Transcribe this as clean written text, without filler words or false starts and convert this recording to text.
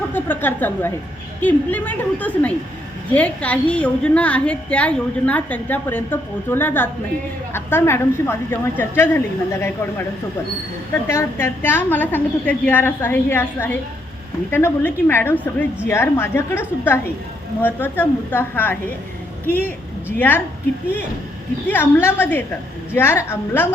फक्त प्रकार चालू आहे की इम्प्लिमेंट होतच नाही. जे काही योजना आहेत त्या योजना त्यांच्यापर्यंत पोहोचवल्या जात नाही. आत्ता मॅडमशी माझी जेव्हा चर्चा झाली नंदा गायकवाड मॅडमसोबत, तर त्या त्या त्या मला सांगत होत्या GR असं आहे, हे असं आहे. मी त्यांना बोलले की मॅडम, सगळे GR माझ्याकडे सुद्धा आहे. महत्त्वाचा मुद्दा हा आहे की GR किती किती अंमलामध्ये येतात, GR अंमलामध्ये.